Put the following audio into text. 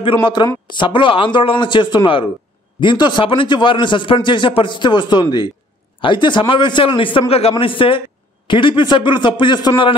సభ్యులు మాత్రం సభలో ఆందోళన చేస్తున్నారు. దీంతో సభ నుంచి వారిని సస్పెండ్ చేసే పరిస్థితి వస్తోంది. అయితే సమావేశాలను నిశితంగా గమనిస్తే టీడీపీ సభ్యులు తప్పు చేస్తున్నారనే